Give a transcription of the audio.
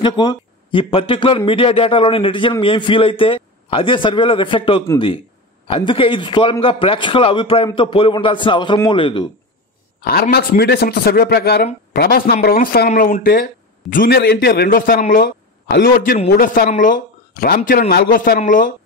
ప్రశ్నకు ఈ particular media డేటాలోని netizen ఏం ఫీల్ అయితే అదే సర్వేలో రిఫ్లెక్ట్ అవుతుంది. అందుకే ఇది స్థూలంగా ప్రేక్షకుల అభిప్రాయంతో పోలి ఉండాల్సిన అవసరమూ లేదు. ఆర్మాక్స్ మీడియా సంస్థ సర్వే ప్రకారం ప్రభాస్ నంబర్ 1 స్థానంలో ఉంటే జూనియర్ ఎన్టీఆర్ రెండో స్థానంలో, అల్లు అర్జున్ మూడో స్థానంలో, రామ్ చరణ్ నాలుగో స్థానంలో,